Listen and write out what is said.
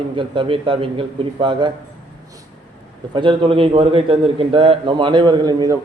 தபே தாபீன்கள், குறிப்பாக ஃபஜர் தொழுகைக்கு வருகை தந்திருக்கின்ற நம் அனைவர்களின் மீதும்.